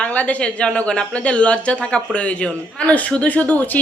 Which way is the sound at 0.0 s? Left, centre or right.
Left.